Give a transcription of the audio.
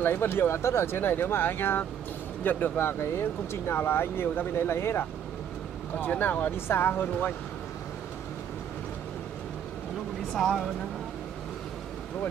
Lấy vật liệu là tất ở trên này, nếu mà anh nhận được là cái công trình nào là anh đều ra bên đấy lấy hết à? Có chuyến nào đi xa hơn không anh? Lúc đi xa hơn đó. Lúc.